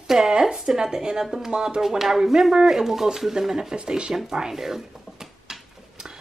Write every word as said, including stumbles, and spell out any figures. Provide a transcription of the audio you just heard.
And at the end of the month, or when I remember, it will go to the manifestation binder.